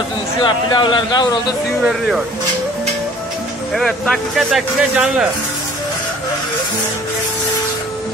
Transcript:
Şu an pilavlar kavruldu, suyu veriliyor. Evet, dakika dakika canlı.